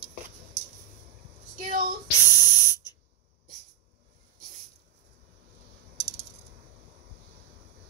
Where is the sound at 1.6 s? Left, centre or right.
Right.